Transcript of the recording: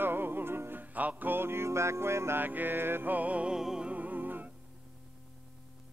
I'll call you back when I get home.